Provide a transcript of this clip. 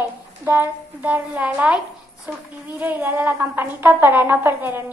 Darle a like, suscribiros y darle a la campanita para no perderos.